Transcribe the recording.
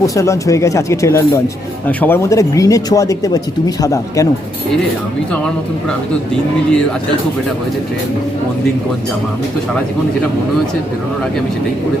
Poster launch হয়ে গেছে, আজকে ট্রেলার লঞ্চ। সবার মধ্যে একটা গ্রিনের ছোঁয়া দেখতে পাচ্ছি, তুমি সাদা কেন? এই রে, আমি তো আমার মতন করে, আমি তো দিন মিলিয়ে আজকাল খুব এটা হয়েছে ট্রেন্ড, কোন দিন কোন জামা। আমি তো সারা জীবন যেটা মনে হয়েছে বেরোনোর আগে আমি সেটাই পরে।